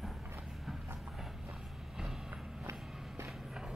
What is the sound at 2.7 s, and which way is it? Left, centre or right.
Walk, right.